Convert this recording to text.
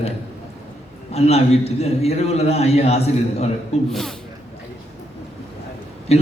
அண்ணா வீட்டுக்கு இரவில் தான் ஐயா ஆசிரியர் அவரை கூப்பிடுவார்.